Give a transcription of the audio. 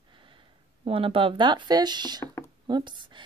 One above that fish. Whoops.